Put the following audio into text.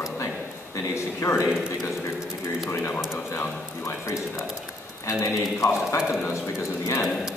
Thing. They need security because if your utility network goes down, you might freeze to death. And they need cost effectiveness because in the end,